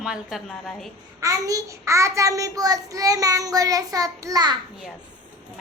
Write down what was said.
धमाल करणार आहे. आणि आज आम्ही पोहोचले मँगो रिसॉर्टला. यस.